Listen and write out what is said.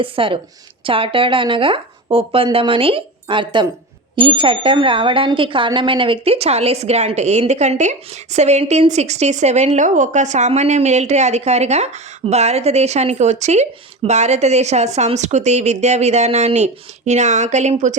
చేస్తారు. చార్టర్డ్ అనగా ఒప్పందం అని అర్థం. ఈ చట్టం రావడానికి కారణమైన వ్యక్తి చార్లెస్ గ్రాంట్. ఎందుకంటే 1767లో ఒక సామాన్య మిలిటరీ అధికారిగా భారతదేశానికి వచ్చి భారతదేశ సంస్కృతి, విద్యా విధానాన్ని ఈయన ఆకలింపు.